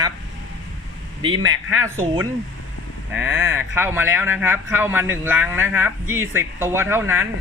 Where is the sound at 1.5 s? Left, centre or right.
Centre.